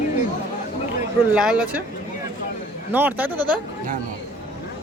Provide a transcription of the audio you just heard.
পুরো লাল আছে, নর, তাই তো দাদা? হ্যাঁ, নর।